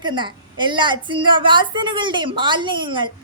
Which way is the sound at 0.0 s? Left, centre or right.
Centre.